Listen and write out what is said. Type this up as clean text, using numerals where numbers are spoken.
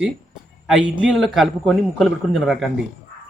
ఆ ఇడ్లీలలో కలుపుకొని ముక్కలు పెట్టుకుని తినరటండి.